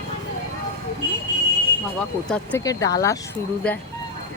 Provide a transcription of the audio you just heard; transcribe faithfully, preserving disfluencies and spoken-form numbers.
বাবা কোথার থেকে ডালা শুরু দেয়।